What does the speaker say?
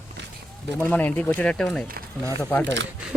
బొమ్మలు మన ఇంటికి వచ్చేటట్టే ఉన్నాయి మనతో పాటు.